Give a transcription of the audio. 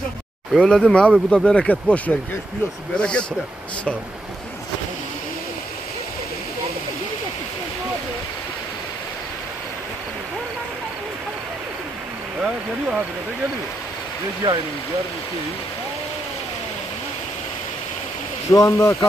Öyle değil mi abi? Bu da bereket, boş ver. Geçmiş olsun, bereket de. Sağ ol. Ha, geliyor abi de geliyor. Gece ayrı, yarın şeyi. Şu anda.